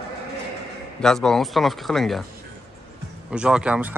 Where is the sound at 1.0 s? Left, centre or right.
Centre.